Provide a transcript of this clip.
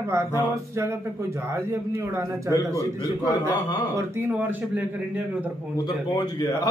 बात है, उस जगह पे कोई जहाज ही अपनी उड़ाना चाहता है, सीधी सी बात है। और 3 वॉरशिप लेकर इंडिया भी उधर पहुंच गया।